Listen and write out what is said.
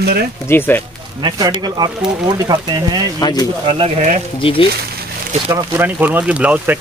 अंदर है। जी sir. Next article आपको और दिखाते हैं, ये कुछ अलग है। जी जी। इसका मैं पूरा नहीं खोलूंगा कि ब्लाउज पैक।